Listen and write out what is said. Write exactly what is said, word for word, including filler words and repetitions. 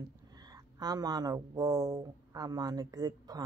I'm on a roll. I'm on a good.